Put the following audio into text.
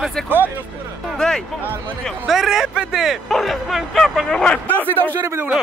Secunde. Dă-i! Dă-i repede! Dă să-i dau și eu repede una.